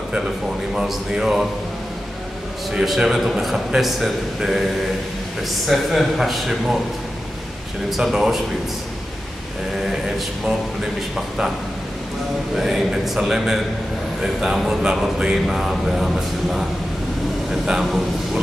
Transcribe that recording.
הטלפון עם האוזניות, שיושבת ומחפשת בספר השמות שנמצא באושוויץ את שמות בני משפחתה, והיא מצלמת את העמוד להראות לאמא ואבא שלה את העמוד.